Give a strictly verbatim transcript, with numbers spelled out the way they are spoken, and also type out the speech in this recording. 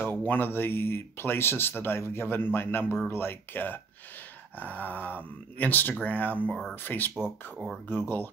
One of the places that I've given my number, like uh, um, Instagram or Facebook or Google.